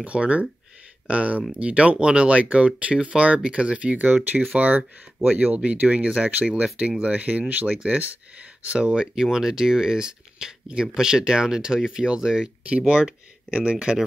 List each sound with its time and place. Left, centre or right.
0.0 s speech: right
7.1 s speech: right
8.9 s speech: centre
12.6 s speech: right